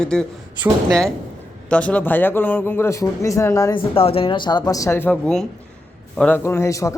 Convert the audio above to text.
যদি শ্যুট নেয়। তো আসলে ভাইয়া করলাম ওরকম করে শ্যুট নিছে না না নিছে তাও জানি না। 5:30 শারিফা ঘুম, ওরা করলাম এই সকাল।